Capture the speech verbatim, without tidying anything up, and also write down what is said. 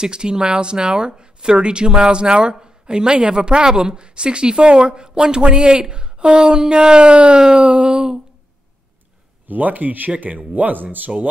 sixteen miles an hour, thirty-two miles an hour. I might have a problem. sixty-four, one twenty-eight. Oh no! Lucky Chicken wasn't so lucky.